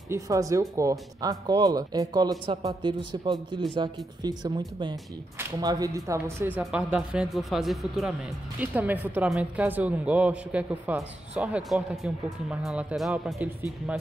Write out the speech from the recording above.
E fazer o corte. A cola é cola de sapateiro, você pode utilizar aqui que fixa muito bem aqui. Como havia dito a vocês, a parte da frente vou fazer futuramente. E também futuramente, caso eu não goste, o que é que eu faço? Só recorto aqui um pouquinho mais na lateral para que ele fique mais